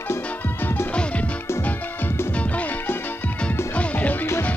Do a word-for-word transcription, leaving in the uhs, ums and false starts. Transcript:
Come on, baby, what's